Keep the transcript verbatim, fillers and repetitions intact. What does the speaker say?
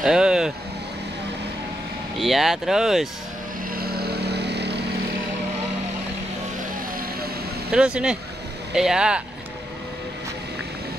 Eh. Iya, terus. Terus ini. Iya.